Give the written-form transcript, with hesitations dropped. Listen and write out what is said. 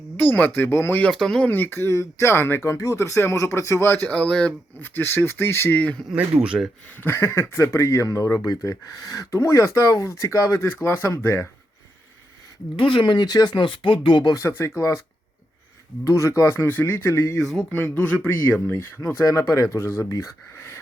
Думати, бо мій автономник тягне комп'ютер, все, я можу працювати, але в тиші не дуже це приємно робити. Тому я став цікавитись класом D. Дуже мені чесно сподобався цей клас. Дуже класний усилитель, і звук мені дуже приємний. Ну, це я наперед уже забіг.